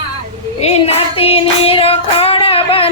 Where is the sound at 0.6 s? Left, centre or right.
Left.